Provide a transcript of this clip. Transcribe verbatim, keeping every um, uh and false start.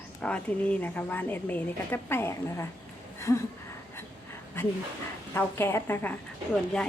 ก็ที่นี่นะคะบ้านเอ็ดเมย์นี่ก็จะแปลกนะคะ มันเตาแก๊สนะคะ ส่วนใหญ่